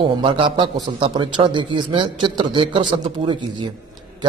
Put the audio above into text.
Homework आपका कुशलता परीक्षण। देखिए इसमें चित्र देखकर शब्द पूरे कीजिए। क्या?